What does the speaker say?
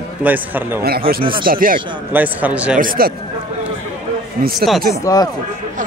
الله يسخر لهم. ما نعرفوش من سطات ياك؟ الله يسخر للجميع. واش سطات؟ من سطات أنتم؟